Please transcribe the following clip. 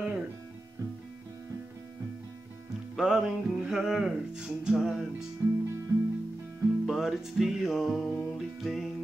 Hurt. Loving can hurt sometimes, but it's the only thing.